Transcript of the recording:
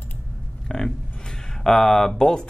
Okay. Both